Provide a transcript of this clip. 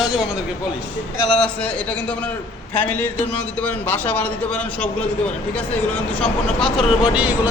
যাবে আমাদেরকে polish colour আছে। এটা কিন্তু আপনার ফ্যামিলির জন্য দিতে পারেন, বাসা ভাড়া দিতে পারেন, সবগুলো দিতে পারেন, ঠিক আছে? এগুলো কিন্তু সম্পূর্ণ পাথরের বডি, এগুলো।